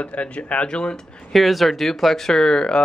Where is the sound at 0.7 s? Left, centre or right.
Left.